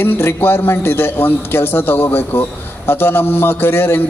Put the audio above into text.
ಏನು ರಿಕ್ವೈರ್ಮೆಂಟ್ ಇದೆ ಒಂದು ಕೆಲಸ ತಗೋಬೇಕು ಅಥವಾ ನಮ್ಮ ಕರಿಯರ್ ಹೆಂಗೆ.